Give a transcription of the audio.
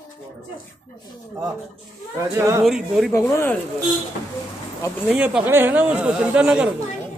बोरी बोरी पकड़ो ना, अब नहीं है पकड़े हैं ना उसको, चिंता ना करो।